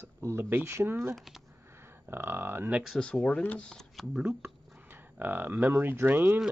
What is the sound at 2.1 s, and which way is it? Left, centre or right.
Speech, right.